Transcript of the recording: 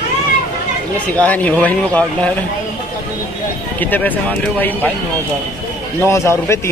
तुमने सिखाया नहीं हो भाई इनको काटना है ना। कितने पैसे मांग रहे हो भाई इनके? भाई 9000। 9000 रुपये।